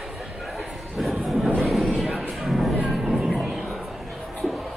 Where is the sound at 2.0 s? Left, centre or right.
Centre.